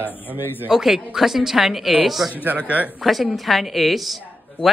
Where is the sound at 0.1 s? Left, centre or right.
Left.